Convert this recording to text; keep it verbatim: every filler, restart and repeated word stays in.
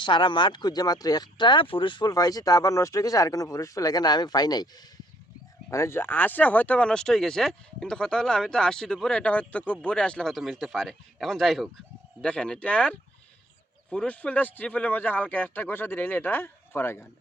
সারা মাঠ খুঁজে মাত্র একটা পুরুষ ফুল পাইছি, তা আবার নষ্ট হয়ে গেছে, আর কোনো পুরুষ ফুল এখানে আমি পাই নাই। মানে আছে হয়তো বা নষ্ট হয়ে গেছে, কিন্তু কথা হলো আমি তো আসছি দুপুরে, এটা হয়তো খুব ভোরে আসলে হয়তো মিলতে পারে। এখন যাই হোক, দেখেন এটার পুরুষ ফুলটা স্ত্রী ফুলের মাঝে হালকা একটা গোসা দিলে এটা পরাগায়ন।